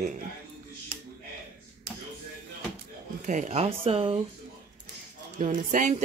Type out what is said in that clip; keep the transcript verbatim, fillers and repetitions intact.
Okay, also doing the same thing.